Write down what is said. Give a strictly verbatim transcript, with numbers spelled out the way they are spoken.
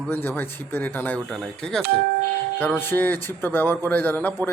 বলবেন যে ভাই ছিপের এটা নাই ওটা নাই, ঠিক আছে? কারণ সে ছিপটা ব্যবহার করাই জানে না পরে।